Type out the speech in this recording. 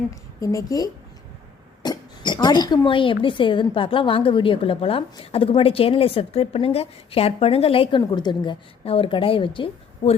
இன்றைக்கி ஆடிக்கும்மாயம் எப்படி செய்கிறதுன்னு பார்க்கலாம். வாங்க வீடியோக்குள்ளே போகலாம். அதுக்கு முன்னாடி சேனலை சப்ஸ்கிரைப் பண்ணுங்கள், ஷேர் பண்ணுங்கள், லைக் ஒன்று கொடுத்துடுங்க. நான் ஒரு கடாயை வச்சு ஒரு